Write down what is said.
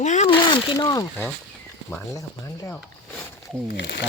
งามงามพี่น้อง เอาหมานแล้วหมานแล้ว คู่กัน